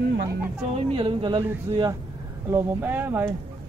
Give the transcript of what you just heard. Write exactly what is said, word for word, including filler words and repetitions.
Man chawi mi alo ka la lut zui a, lawmawm em mai.